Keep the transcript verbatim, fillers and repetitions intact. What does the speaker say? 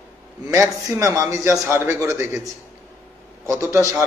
Maximum আমি যা survey করে দেখেছি, কতটা।